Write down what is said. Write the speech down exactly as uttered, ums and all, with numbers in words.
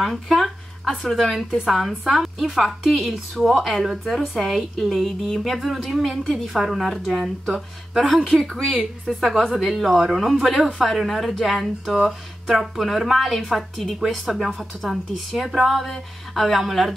Bianca, assolutamente Sansa. Infatti il suo Elo zero sei Lady. Mi è venuto in mente di fare un argento, però anche qui stessa cosa dell'oro, non volevo fare un argento troppo normale, infatti di questo abbiamo fatto tantissime prove, avevamo l'argento